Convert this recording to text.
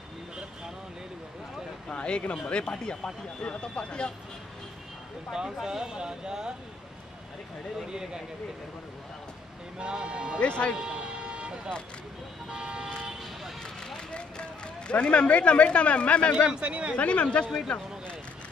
हाँ एक नंबर। ए पाटिया पाटिया, ए आता पाटिया। सुल्तान सर, राजा, अरे खड़े रहिए, क्या कहते हैं, इमरान, ए side. Sunny ma'am wait ना, वेट ना ma'am, ma'am ma'am ma'am, Sunny ma'am just wait ना।